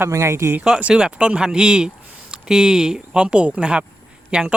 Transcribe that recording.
ทำยังไงดี ก็ซื้อแบบต้นพันธุ์ที่พร้อมปลูกนะครับ อย่างต้น